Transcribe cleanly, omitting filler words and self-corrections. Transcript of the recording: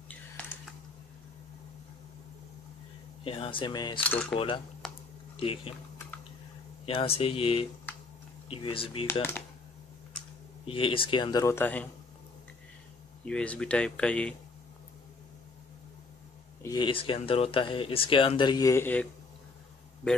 यहाँ से मैं इसको खोला, ठीक है। यहाँ से ये USB का ये इसके अंदर होता है, USB type का ये इसके अंदर होता है। इसके अंदर ये एक।